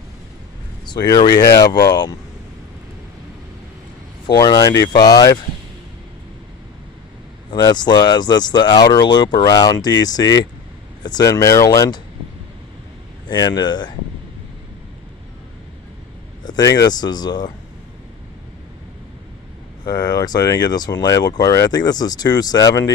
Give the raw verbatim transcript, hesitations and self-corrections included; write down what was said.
So here we have um, four ninety-five, and that's the, that's the outer loop around D C. It's in Maryland, and uh, I think this is, uh, uh, looks like I didn't get this one labeled quite right. I think this is two seventy.